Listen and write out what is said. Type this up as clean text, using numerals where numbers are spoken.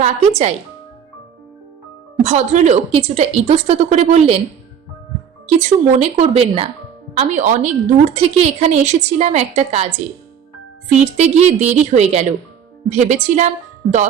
কাকে চাই? ভদ্রলোক কিছুটা ইতস্তত করে বললেন, কিছু মনে করবেন না, আমি অনেক দূর থেকে এখানে এসেছিলাম একটা কাজে, ফিরতে গিয়ে দেরি হয়ে গেল। ভেবেছিলাম 10